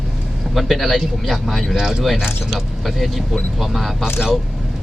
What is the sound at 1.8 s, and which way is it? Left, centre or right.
Speech, centre.